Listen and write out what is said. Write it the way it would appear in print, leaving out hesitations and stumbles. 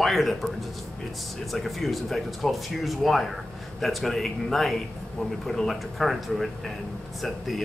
Wire that burns. It's like a fuse. In fact, it's called fuse wire that's going to ignite when we put an electric current through it and set the